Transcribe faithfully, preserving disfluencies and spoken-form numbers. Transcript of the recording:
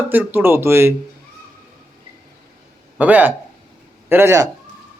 तुडवतोय बाब्या? हे राजा.